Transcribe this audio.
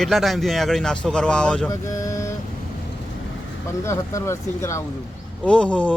કેટલા ટાઈમથી અહીંયા આગળ નાસ્તો કરવા આવો છો? લગભગ 15-17 વર્ષથી કરાવું છું. ઓહો.